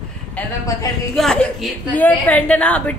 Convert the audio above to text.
ऐसा पकड़ के खींच सकते हैं। ये पेंट ना अभी।